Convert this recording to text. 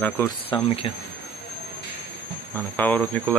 Ko'rsatsammikan? Mana поворотник.